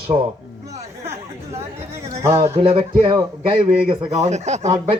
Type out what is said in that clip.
হ্যাঁ, দুলা ব্যক্তি গায়েব হয়ে গেছে। গান।